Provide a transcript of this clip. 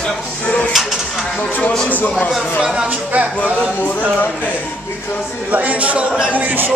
No 20s on my gun. But more than I can. Who you show?